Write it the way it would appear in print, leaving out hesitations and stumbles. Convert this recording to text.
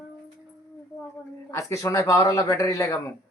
দোয়া করেন। আজকে সোনায় পাওয়ারওয়ালা ব্যাটারি লাগামু।